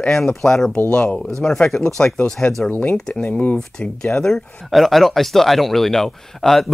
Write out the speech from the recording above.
And the platter below. As a matter of fact, it looks like those heads are linked and they move together. I don't really know. But